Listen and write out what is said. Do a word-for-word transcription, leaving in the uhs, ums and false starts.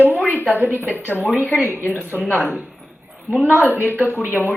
செம்மொழி தகுதி பெற்ற மொழிகள் என்று சொன்னால் முன்னால் நிற்கக்கூடிய மொழி.